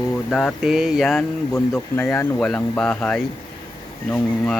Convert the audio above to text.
Dati yan, bundok na yan, walang bahay. Nung